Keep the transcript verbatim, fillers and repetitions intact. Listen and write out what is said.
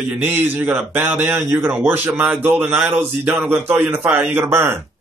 Your knees and you're gonna bow down and you're gonna worship my golden idols. You don't, I'm gonna throw you in the fire and you're gonna burn.